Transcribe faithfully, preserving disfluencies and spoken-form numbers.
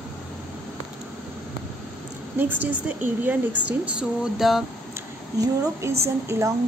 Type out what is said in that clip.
Next is the area and extent. So the Europe is an elongated